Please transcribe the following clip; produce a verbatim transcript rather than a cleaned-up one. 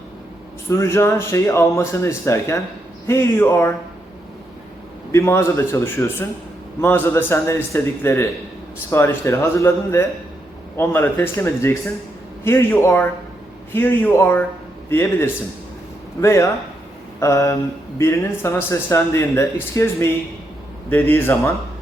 Sunacağın şeyi almasını isterken "Here you are." Bir mağazada çalışıyorsun. Mağazada senden istedikleri siparişleri hazırladın ve onlara teslim edeceksin. "Here you are, here you are" diyebilirsin. Veya birinin sana seslendiğinde "Excuse me" dediği zaman.